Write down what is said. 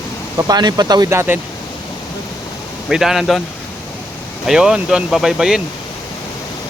Paano yung patawid natin? May daanan doon. Ayun, doon babaybayin.